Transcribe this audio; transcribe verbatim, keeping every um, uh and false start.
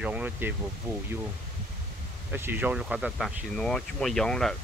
Rong nó chỉ vụ vụ vô, cái sử dụng cho họ ta ta chỉ nó chỉ muốn用了。